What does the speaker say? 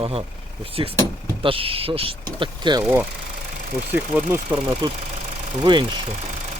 Ага, у всіх. Та що ж таке, о! У всіх в одну сторону, а тут в іншу.